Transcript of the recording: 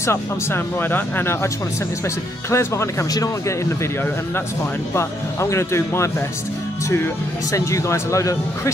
What's up? I'm Sam Ryder, and I just want to send this message. Claire's behind the camera. She don't want to get in the video, and that's fine, but I'm going to do my best to send you guys a load of